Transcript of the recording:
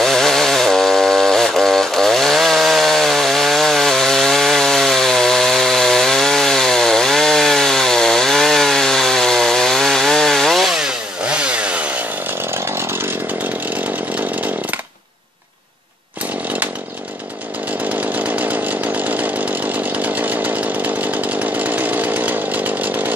(no speech)